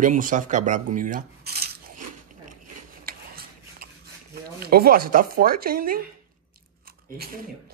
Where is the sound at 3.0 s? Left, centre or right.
Right.